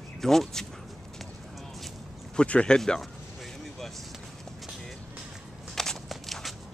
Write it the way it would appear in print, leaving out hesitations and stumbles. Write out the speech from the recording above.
Don't put your head down. Wait, let me wash this thing.